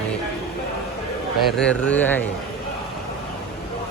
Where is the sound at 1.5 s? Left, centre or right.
Centre.